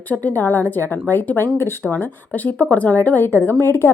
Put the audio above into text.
ഷർട്ടിന്റെ ആളാണ് ചേട്ടൻ. വൈറ്റ് ഭയങ്കര ഇഷ്ടമാണ്. പക്ഷേ ഇപ്പോൾ കുറച്ച് നാളായിട്ട് വൈറ്റ് അധികം മേടിക്കാറില്ല.